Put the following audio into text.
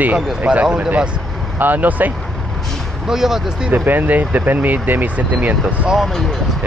Sí, Cambios, ¿para dónde vas? Ah, no sé. No llevas destino. Depende de mis sentimientos. Oh, me llegas.